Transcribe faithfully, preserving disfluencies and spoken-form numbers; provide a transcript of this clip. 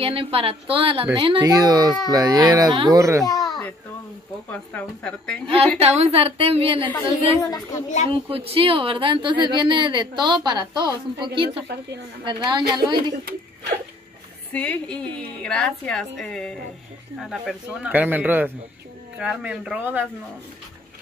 Vienen para todas las nenas. Vestidos, playeras, Ajá. Gorras. De todo un poco, hasta un sartén. Hasta un sartén viene, entonces un cuchillo, ¿verdad? Entonces viene de todo para todos, un poquito, ¿verdad, doña Loidi? Sí, y gracias eh, a la persona. Carmen Rodas. Carmen Rodas, no.